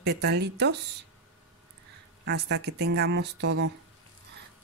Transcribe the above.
Petalitos hasta que tengamos todo.